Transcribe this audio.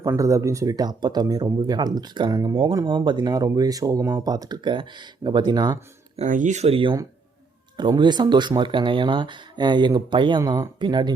பண்ணுறது அப்படின்னு சொல்லிட்டு அப்பத்தாமே ரொம்பவே அழுதுட்டு இருக்காங்க. அங்கே மோகனமாவும் பார்த்தீங்கன்னா ரொம்பவே சோகமாக பார்த்துட்டு இருக்க இங்கே பார்த்தீங்கன்னா ஈஸ்வரியும் ரொம்பவே சந்தோஷமாக இருக்காங்க. ஏன்னா எங்கள் பையன் தான் பின்னாடி.